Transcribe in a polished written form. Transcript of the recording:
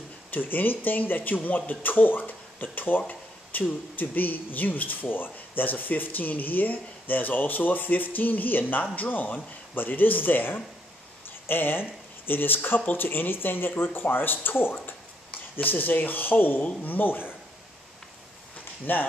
to anything that you want the torque to be used for. There's a 15 here. There's also a 15 here, not drawn, but it is there. And it is coupled to anything that requires torque. This is a whole motor. Now,